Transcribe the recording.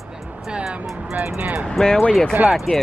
Time on me right now. Man, where your clock at,